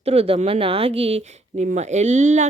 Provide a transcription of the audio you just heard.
ದಮನ ಆಗಿ ನಿಮ್ಮ ಎಲ್ಲ.